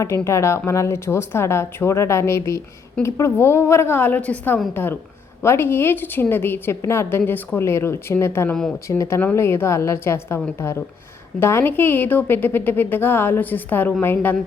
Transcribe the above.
వింటాడా, మనల్ని చూస్తాడా చూడడా అనేది ఇంక ఇప్పుడు ఓవర్గా ఆలోచిస్తూ ఉంటారు. వాడి ఏజ్ చిన్నది, చెప్పినా అర్థం చేసుకోలేరు. చిన్నతనంలో ఏదో అల్లరి చేస్తూ ఉంటారు. దానికే ఏదో పెద్ద పెద్ద పెద్దగా ఆలోచిస్తారు. మైండ్.